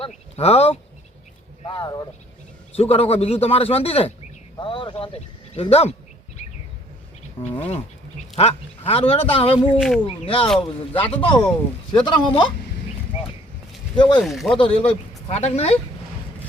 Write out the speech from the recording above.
હા, શું કરો કોઈ બીજું? તમારે શાંતિ છે એકદમ? હમ. હા, સારું હેડો તાણ. હવે હું ત્યાં જાતો તો ક્ષેત્રમાં હો કે ભાઈ ઊભો તો રેલવે ફાટક નહીં.